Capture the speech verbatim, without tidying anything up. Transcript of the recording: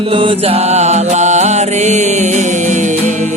জ্বালা রে।